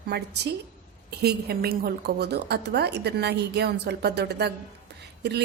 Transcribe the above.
ಮಡಚಿ ಹೀಗೆ ಹೆಮ್ಮಿಂಗ್ ಹೊಲ್ಕೋಬೋದು, ಅಥವಾ ಇದನ್ನು ಹೀಗೆ ಒಂದು ಸ್ವಲ್ಪ ದೊಡ್ಡದಾಗಿ ಇರಲಿ.